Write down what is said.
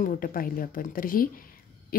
बोटं पाहिली आपण, तर ही.